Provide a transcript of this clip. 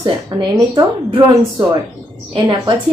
અને એની તો drone shot. એના પછી.